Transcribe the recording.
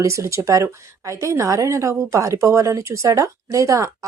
పోలీసులు చెప్పారు. అయితే నారాయణరావు పారిపోవాలని చూశాడా లేదా?